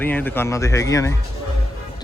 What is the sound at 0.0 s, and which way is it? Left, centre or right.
Speech, centre.